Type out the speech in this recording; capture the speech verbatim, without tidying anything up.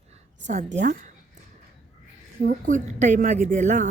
ಸಾಧ್ಯ. ಇವಕ್ಕೂ ಟೈಮ್ ಆಗಿದೆಯಲ್ಲ.